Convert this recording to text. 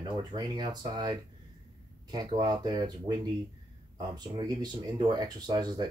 I know it's raining outside, can't go out there, it's windy. So I'm going to give you some indoor exercises that